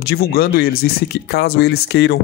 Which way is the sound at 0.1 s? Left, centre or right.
Left.